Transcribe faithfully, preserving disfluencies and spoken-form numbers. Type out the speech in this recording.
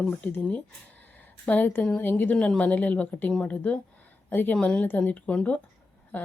ಬಿಟ್ಟಿದ್ದೀನಿ. ಮನೇಲಿ ತಂದು ಹೆಂಗಿದ್ರು ನಾನು ಮನೇಲಿ ಅಲ್ವಾ ಕಟ್ಟಿಂಗ್ ಮಾಡೋದು, ಅದಕ್ಕೆ ಮನೇಲೆ ತಂದಿಟ್ಕೊಂಡು.